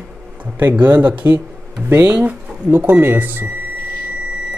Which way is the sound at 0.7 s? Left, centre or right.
Right.